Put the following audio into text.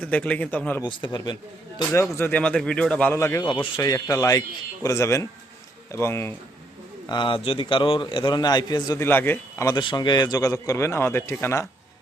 দেখলে কিন্তু আপনারা বুঝতে পারবেন। তো যাই হোক, যদি আমাদের ভিডিওটা ভালো লাগে অবশ্যই একটা লাইক করে যাবেন এবং যদি কারোর এ ধরনের আইপিএস যদি লাগে আমাদের সঙ্গে যোগাযোগ করবেন। আমাদের ঠিকানা